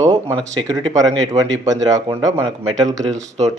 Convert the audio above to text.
మనకు సెక్యూరిటీ పరంగా ఎటువంటి ఇబ్బంది రాకుండా మనకు మెటల్ గ్రిల్స్ తోటి.